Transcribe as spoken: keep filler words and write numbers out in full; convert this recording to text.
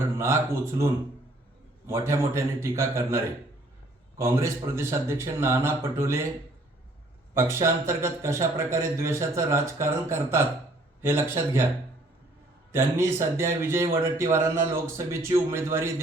नाक उचलून मोठ्या मोठ्याने टीका करणारे काँग्रेस प्रदेशाध्यक्ष नाना पटोले पक्षांतर्गत कशा प्रकारे द्वेषाचं राजकारण करतात हे लक्षात घ्या. त्यांनी सध्या विजय वडेट्टीवारांना लोकसभेची उमेदवारी.